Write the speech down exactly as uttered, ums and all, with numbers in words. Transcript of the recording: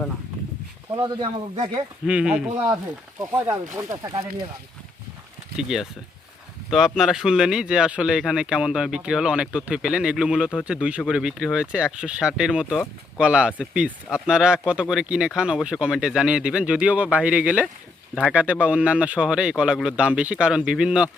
না। কলা যদি আমাকে দেখে হুম, হুম। ভাই কলা আছে, ক- কয়টা হবে? পঞ্চাশটা কাটে নিয়ে যাবে। ঠিকই আছে। তো আপনারা শুনলেনই যে আসলে এখানে কেমন দামে বিক্রি হলো, অনেক তথ্যই পেলেন। এগুলো মূলত হচ্ছে দুইশো করে বিক্রি হয়েছে, একশো ষাটের মতো কলা আছে পিস। আপনারা কত করে কিনে খান অবশ্যই কমেন্টে জানিয়ে দিবেন। যদিও বা বাইরে গেলে ঢাকাতে বা অন্যান্য শহরে এই কলাগুলোর দাম বেশি, কারণ বিভিন্ন।